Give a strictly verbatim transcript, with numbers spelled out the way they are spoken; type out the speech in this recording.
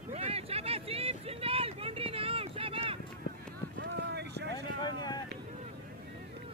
शाबाश, single boundary ना, शाबाश।